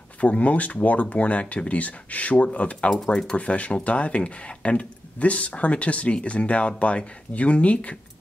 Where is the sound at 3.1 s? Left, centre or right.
Centre.